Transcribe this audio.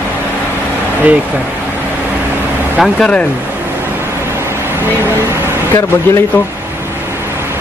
Eka. Kangkaren. Ikar bagila ito.